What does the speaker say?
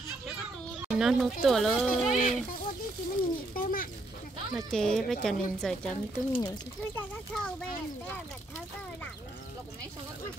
Nó nút tua luôn. Nó chế bây giờ nên giờ chấm túm nhiều.